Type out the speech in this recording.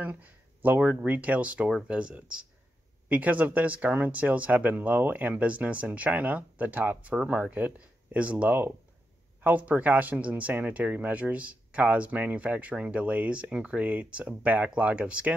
lowered retail store visits. Because of this, garment sales have been low and business in China, the top fur market, is low. Health precautions and sanitary measures cause manufacturing delays and creates a backlog of skins.